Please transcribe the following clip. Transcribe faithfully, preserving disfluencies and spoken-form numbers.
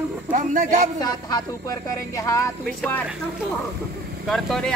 एक साथ हाथ ऊपर करेंगे, हाथ ऊपर करतो रे.